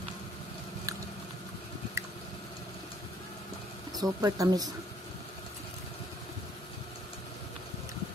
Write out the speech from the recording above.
Super tamis.